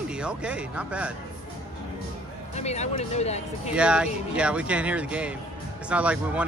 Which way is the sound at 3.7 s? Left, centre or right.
Centre.